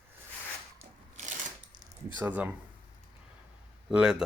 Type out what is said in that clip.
I wsadzam LEDa.